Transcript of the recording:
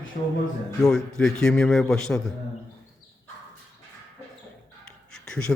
Bir şey olmaz yani. Yok, direkt yem yemeye başladı. He. Şu köşe.